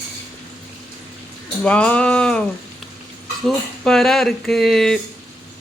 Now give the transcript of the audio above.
வா, சூப்பராக இருக்குது.